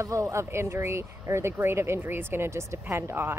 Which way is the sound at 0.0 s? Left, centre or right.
Right.